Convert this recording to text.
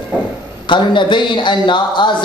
قالوا لنا بين أن A.